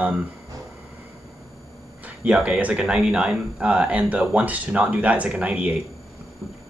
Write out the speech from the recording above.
Yeah, okay, it's like a 99, and the want to not do that is like a 98.